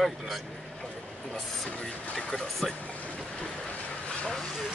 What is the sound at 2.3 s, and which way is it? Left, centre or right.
Speech, centre.